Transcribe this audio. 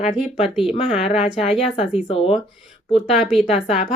ādhipati, mahārājā yasassi so. Puttāpi tassa